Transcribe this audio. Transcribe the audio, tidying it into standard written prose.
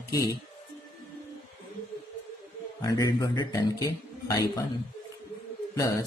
K 100 into 100 10K I1 plus.